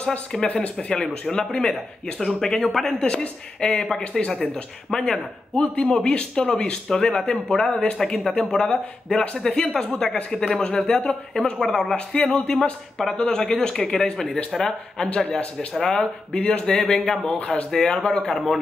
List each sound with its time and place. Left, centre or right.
0.6 s a man's voice: centre
4.9 s a man's voice: centre
16.3 s speech: left
16.7 s a man's voice: centre